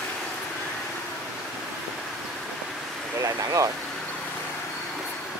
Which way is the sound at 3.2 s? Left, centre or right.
Right.